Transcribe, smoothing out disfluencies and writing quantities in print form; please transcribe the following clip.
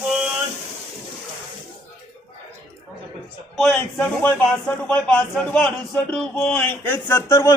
61 रुपये, 62 रुपये, 65 रुपये, 68 रुपये, 170 रुपये.